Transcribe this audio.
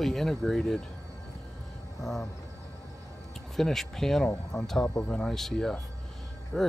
Integrated finished panel on top of an ICF. Very